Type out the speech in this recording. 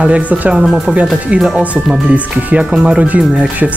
Ale jak zaczęła nam opowiadać, ile osób ma bliskich, jaką ma rodzinę, jak się